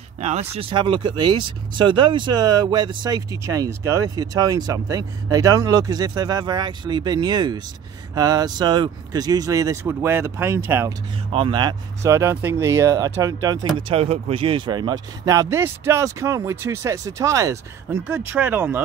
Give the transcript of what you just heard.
Now let's just have a look at these. So those are where the safety chains go if you're towing something. They don't look as if they've ever actually been used. So, because usually this would wear the paint out on that. So I don't think the tow hook was used very much. Now this does come with two sets of tires and good tread on those.